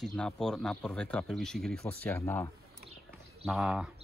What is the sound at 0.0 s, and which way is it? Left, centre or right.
Speech, centre.